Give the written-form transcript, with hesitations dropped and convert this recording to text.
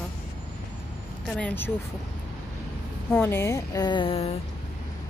كمان شوفوا هون.